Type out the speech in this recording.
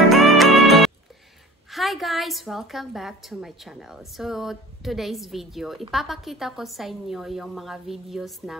Hi guys! Welcome back to my channel. So, today's video, ipapakita ko sa inyo yung mga videos na